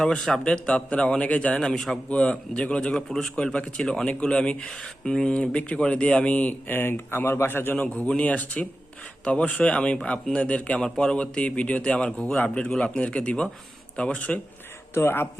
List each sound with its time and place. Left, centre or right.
0.0 s speech: centre
2.0 s speech: centre
3.1 s a man's voice: centre
3.3 s speech: centre; by 7.8 s left
7.8 s speech: centre
14.9 s speech: left